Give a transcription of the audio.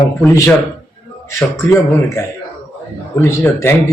পুলিশের সক্রিয় ভূমিকায় পুলিশের thank.